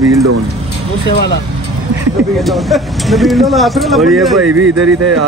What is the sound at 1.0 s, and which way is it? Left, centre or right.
Speech, left.